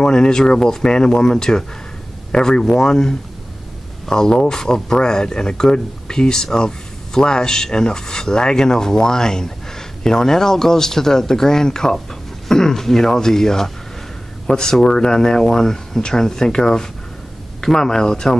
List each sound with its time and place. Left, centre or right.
0.0 s speech: left
0.8 s speech: left